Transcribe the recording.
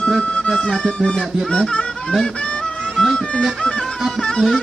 ត្រូវការស្មារតី4នាក់ទៀតណាមិនអ្នកអត់លេង។